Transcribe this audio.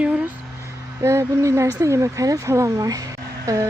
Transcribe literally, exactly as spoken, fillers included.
Ve bunun ilerisinde yemekhane falan var. Ee,